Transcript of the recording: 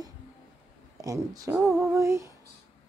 Enjoy.